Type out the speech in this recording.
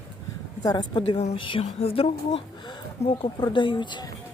Зараз подивимося, що з другого боку продають.